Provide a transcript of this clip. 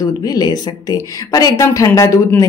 दूध भी ले सकते हैं, पर एकदम ठंडा दूध नहीं।